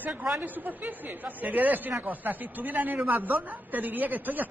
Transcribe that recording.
Ser grandes superficies, así. Te voy a decir una cosa, si estuviera en el McDonald's, te diría que estoy hasta